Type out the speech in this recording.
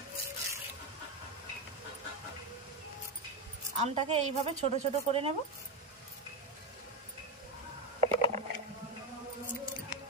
আমটাকে এইভাবে ছোট ছোট করে নেব।